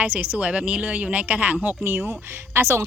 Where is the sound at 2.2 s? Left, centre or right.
Right.